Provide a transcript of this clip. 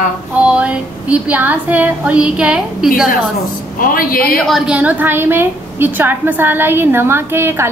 और ये प्याज है, और ये क्या है? Pizza sauce. और ये ऑर्गेनो थाइम है, ये चाट मसाला, ये नमक है, ये काली।